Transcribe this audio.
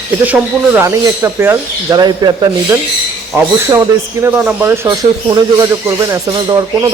এটা সম্পূর্ণ রানিং একটা পেয়ার। যারা এই পেয়ারটা নেবেন অবশ্যই আমাদের স্ক্রিনে দেওয়া নাম্বারে সরাসরি ফোনে যোগাযোগ করবেন, SMS দেওয়ার কোনো